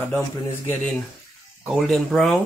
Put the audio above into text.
My dumpling is getting golden brown.